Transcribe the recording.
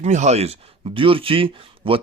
Mi? Hayır. Diyor ki ve.